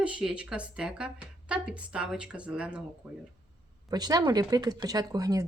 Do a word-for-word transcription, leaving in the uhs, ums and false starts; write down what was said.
Дощечка, стека та підставочка зеленого кольору. Почнемо ліпити спочатку гніздо.